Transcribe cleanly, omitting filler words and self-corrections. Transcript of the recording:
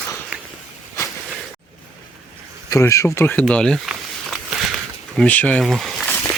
Пройшов трохи далі. Поміщаємо.